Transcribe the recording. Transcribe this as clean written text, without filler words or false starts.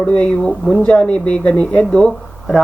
ನಡುವೆಯೂ ಮುಂಜಾನೆ ಬೇಗನೆ ಎದ್ದು.